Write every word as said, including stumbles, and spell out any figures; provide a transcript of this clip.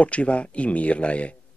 Počiva i mirna je.